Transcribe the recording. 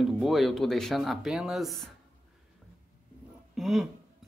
Boa, eu estou deixando apenas um.